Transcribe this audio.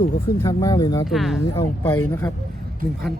ก็ขึ้นชัดมากเลยนะตัวนี้เอาไปนะครับ